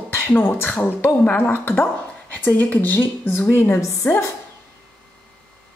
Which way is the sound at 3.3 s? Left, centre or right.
Left.